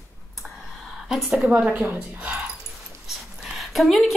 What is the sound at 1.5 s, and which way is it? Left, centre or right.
Speech, right.